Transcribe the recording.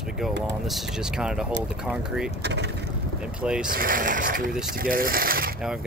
We go along, this is just kind of to hold the concrete in place. We kind of just threw this together. Now we've